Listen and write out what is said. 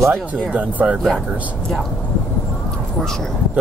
Like to have done firecrackers. Yeah, for sure.